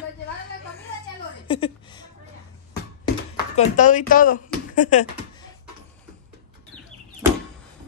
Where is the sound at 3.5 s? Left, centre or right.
Centre.